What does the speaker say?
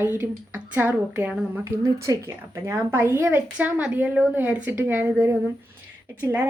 തൈരും അച്ചാറും ഒക്കെയാണ് നമുക്ക് ഇന്ന് ഉച്ചയ്ക്ക്. അപ്പം ഞാൻ പയ്യെ വെച്ചാൽ മതിയല്ലോ എന്ന് വിചാരിച്ചിട്ട് ഞാനിതുവരെ ഒന്നും വെച്ചില്ല.